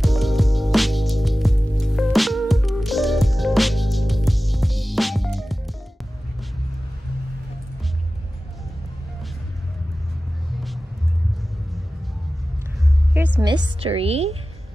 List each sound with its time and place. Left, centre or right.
0.0 s music: centre
13.4 s a woman's voice: centre